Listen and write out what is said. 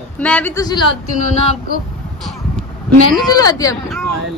मैं भी तो सुलाती हूँ ना आपको, मैं नहीं सुलाती आपको।